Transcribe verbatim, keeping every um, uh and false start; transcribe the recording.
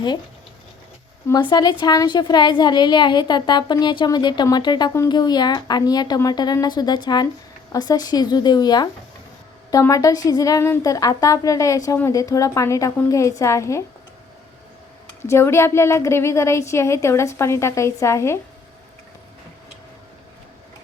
आहे. मसाले छान असे फ्राय झालेले आहेत. आता आपण याच्यामध्ये टमाटर टाकून घेऊया आणि या टमाटरांना सुद्धा छान असं शिजू देऊया. टमाटर शिजल्यानंतर आता आपल्याला याच्यामध्ये थोडं पाणी टाकून घ्यायचं आहे. जेवढी आपल्याला ग्रेव्ही करायची आहे तेवढाच पाणी टाकायचं आहे.